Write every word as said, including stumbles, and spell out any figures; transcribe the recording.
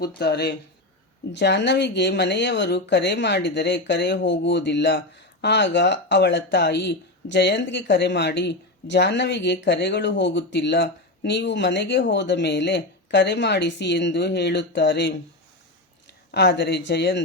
ಹೋಗುತ್ತಾರೆ. ಜಾಹ್ನವಿಗೆ ಮನೆಯವರು ಕರೆ ಮಾಡಿದರೆ ಕರೆ ಹೋಗುವುದಿಲ್ಲ. ಆಗ ಅವಳ ತಾಯಿ ಜಯಂತ್ಗೆ ಕರೆ ಮಾಡಿ, ಜಾಹ್ನವಿಗೆ ಕರೆಗಳು ಹೋಗುತ್ತಿಲ್ಲ, ನೀವು ಮನೆಗೆ ಹೋದ ಮೇಲೆ ಕರೆ ಮಾಡಿಸಿ ಎಂದು ಹೇಳುತ್ತಾರೆ. ಆದರೆ ಜಯಂತ್.